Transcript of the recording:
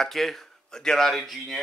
De la regine.